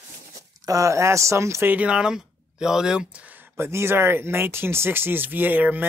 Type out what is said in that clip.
Has some fading on them. They all do. But these are 1960s Viair